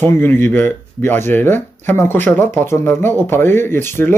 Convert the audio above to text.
Son günü gibi bir aceleyle hemen koşarlar patronlarına, o parayı yetiştirirler.